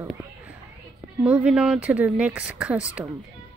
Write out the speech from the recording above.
Moving on to the next custom.